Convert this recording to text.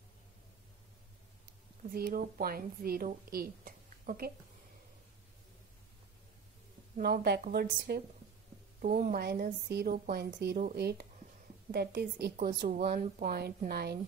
0.08. Okay, now backward slip, 2 minus 0.08, that is equals to 1.9.